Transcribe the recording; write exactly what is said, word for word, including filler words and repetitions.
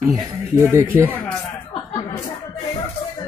ये देखिए।